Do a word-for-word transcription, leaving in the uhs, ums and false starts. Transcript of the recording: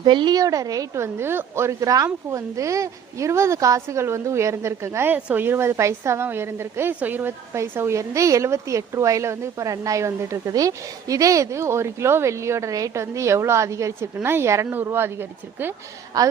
வெள்ளியோட rate வந்து ஒரு கிராமுக்கு வந்து இருபது காசுகள் வந்து உயர்ந்திருக்குங்க. ஸோ இருபது பைசா தான் உயர்ந்திருக்கு. ஸோ இருபது பைசா உயர்ந்து எழுபத்தி எட்டு ரூபாயில வந்து இப்போ ரன் ஆகி வந்துட்டு இருக்குது. இதே இது ஒரு கிலோ வெள்ளியோட ரேட் வந்து எவ்வளோ அதிகரிச்சிருக்குன்னா இரநூறுவா அதிகரிச்சிருக்கு. அது.